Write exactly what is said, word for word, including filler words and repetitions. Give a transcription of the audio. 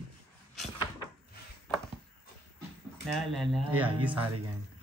La la la. Yeah, he's hide again.